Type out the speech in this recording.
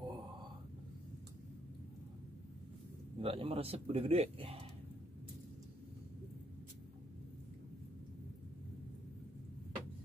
Nilainya meresep gede-gede.